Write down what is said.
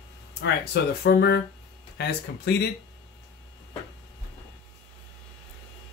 All right, so the firmware has completed.